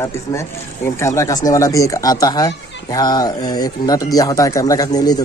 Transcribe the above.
इसमें, लेकिन कैमरा कसने वाला भी एक आता है। यहाँ एक नट दिया होता है कैमरा कसने के लिए, तो।